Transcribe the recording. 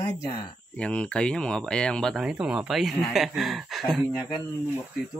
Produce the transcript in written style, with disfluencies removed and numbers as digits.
Aja. Yang kayunya mau apa? Ya, yang batang itu mau ngapain? Nah, itu tadinya kan waktu itu.